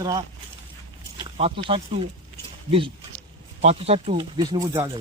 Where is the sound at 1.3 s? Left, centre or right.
Right.